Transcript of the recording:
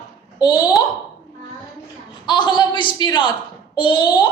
O ağlamış bir at. O.